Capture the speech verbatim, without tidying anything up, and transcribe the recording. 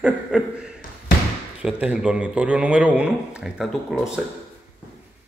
So, este es el dormitorio número uno. Ahí está tu closet.